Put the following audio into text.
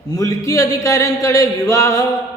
मुलकी अधिकाऱ्यांकडे विवाह.